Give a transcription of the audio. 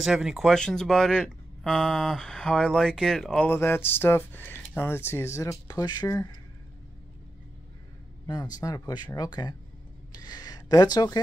Have any questions about it? How I like it, all of that stuff. Now let's see, is it a pusher? No, it's not a pusher. Okay. That's okay.